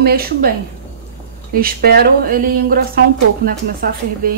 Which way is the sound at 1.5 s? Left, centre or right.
Right.